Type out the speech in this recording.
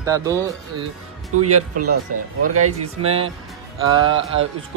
2 year plus है। और guys इसमें इसको।